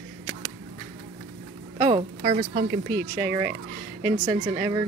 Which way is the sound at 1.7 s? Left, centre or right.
Centre.